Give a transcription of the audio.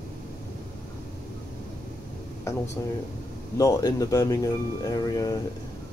And also, not in the Birmingham area.